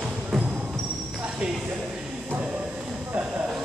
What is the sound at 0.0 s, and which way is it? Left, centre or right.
Music, right.